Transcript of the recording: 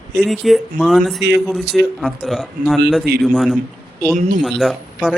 എനിക്ക് മാനസിയെക്കുറിച്ച് അത്ര നല്ല തീരുമാനം ഒന്നുമല്ല.